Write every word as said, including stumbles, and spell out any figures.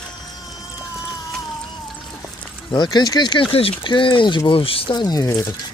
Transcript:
No kręć, kręć, kręć, kręć, kręć, bo już stanie.